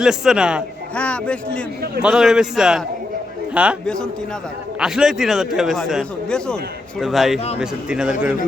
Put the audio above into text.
লেসছে না? হ্যাঁ, বেচলিম। কত করে বেচছেন? হ্যাঁ, বেচন 3000। আসলেই 3000 টাকা বেচছেন? বেচন। তো ভাই বেচন 3000 করে।